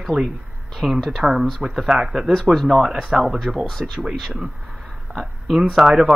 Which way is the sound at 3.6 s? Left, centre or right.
Centre.